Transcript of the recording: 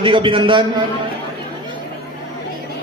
हार्दिक अभिनंदन.